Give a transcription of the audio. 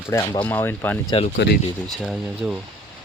આપણે આંબામાં આવીને પાણી ચાલુ કરી દીધું છે. અહીંયા જો.